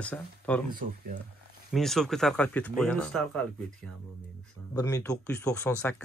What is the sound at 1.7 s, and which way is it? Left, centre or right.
Speech, centre.